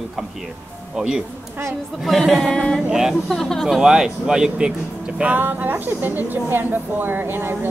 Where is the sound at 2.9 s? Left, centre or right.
Centre.